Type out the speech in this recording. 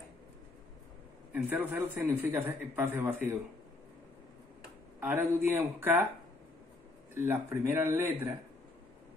En 00 significa espacio vacío. Ahora tú tienes que buscar las primeras letras.